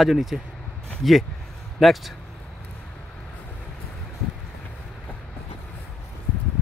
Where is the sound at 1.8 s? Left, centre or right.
Centre.